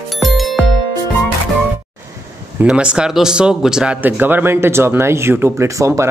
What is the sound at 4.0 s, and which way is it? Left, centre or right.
Speech, right.